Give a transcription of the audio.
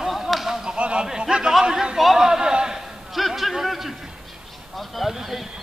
Git abi, git abi. Çık çık ileri çık.